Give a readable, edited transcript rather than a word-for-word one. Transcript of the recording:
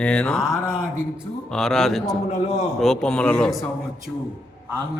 నేను ఆరాధించు ఆరాధించు రూపములలో రూపములలో. అవ్వచ్చు.